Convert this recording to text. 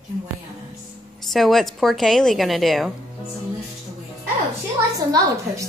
Can weigh on us. So what's poor Kaylee gonna do? So lift the weight. Oh, she likes another person.